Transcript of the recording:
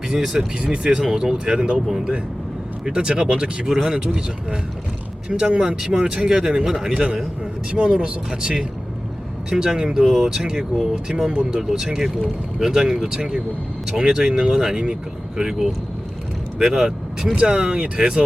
비즈니스에서는 어느 정도 돼야 된다고 보는데 일단 제가 먼저 기부를 하는 쪽이죠. 예. 팀장만 팀원을 챙겨야 되는 건 아니잖아요. 예. 팀원으로서 같이 팀장님도 챙기고 팀원분들도 챙기고 면장님도 챙기고 정해져 있는 건 아니니까. 그리고 내가 팀장이 돼서.